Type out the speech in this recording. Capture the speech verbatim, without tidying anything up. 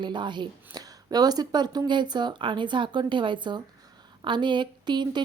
आहे. व्यवस्थित परतून घ्यायचं आणि झाकण ठेवायचं आणि एक तीन ते.